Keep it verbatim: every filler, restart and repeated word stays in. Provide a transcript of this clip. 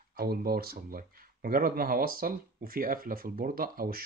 أو ال power supply. مجرد ما هوصل وفي قفلة في البوردة أو.